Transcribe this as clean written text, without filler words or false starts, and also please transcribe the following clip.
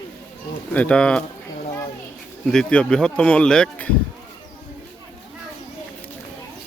এটা দ্বিতীয় বৃহত্তম লেক।